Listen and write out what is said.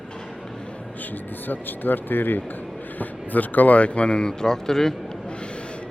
64 рік. Дзеркала, як в мене на тракторі.